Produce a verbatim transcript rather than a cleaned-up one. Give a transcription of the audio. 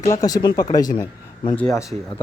ला कशी पण पकडायची नाही, म्हणजे अशी आता.